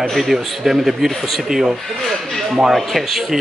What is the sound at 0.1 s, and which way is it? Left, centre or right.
A man's voice, centre.